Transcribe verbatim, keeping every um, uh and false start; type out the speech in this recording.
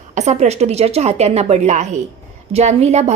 असा प्रश्न तिच्या चाहत्यांना पडला आहे. जान्हवीला.